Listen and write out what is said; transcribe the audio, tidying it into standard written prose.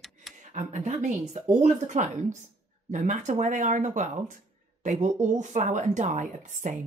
And that means that all of the clones, no matter where they are in the world, they will all flower and die at the same